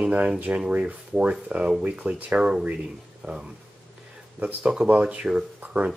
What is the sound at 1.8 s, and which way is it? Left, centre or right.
Speech, right.